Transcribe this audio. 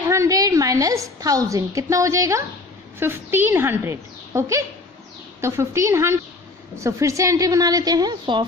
500 minus 1000 कितना हो जाएगा? 1500। ओके, तो 1500। सो फिर से एंट्री बना लेते हैं। फॉर।